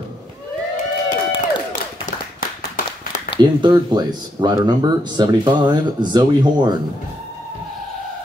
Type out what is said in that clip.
In third place, rider number 75, Zoe Horn.